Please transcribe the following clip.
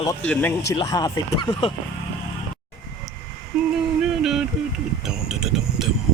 รสอื่นแม่งชิ้นละ50